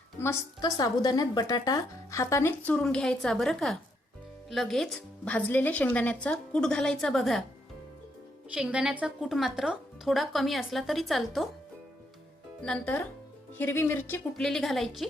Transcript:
मस्त साबुदाण्यात बटाटा हातानेच चुरून घ्यायचा बरं का. लगेच भाजलेल्या शेंगदाण्याचा कूट घालायचा बघा. शेंगदाण्याचा कूट मात्र थोडा कमी असला तरी चालतो. नंतर हिरवी मिरची कुटलेली घालायची.